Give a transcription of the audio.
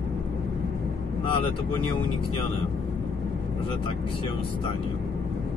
No ale to było nieuniknione, że tak się stanie.